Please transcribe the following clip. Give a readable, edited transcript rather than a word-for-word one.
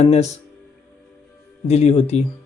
बांधण्यास दिली होती.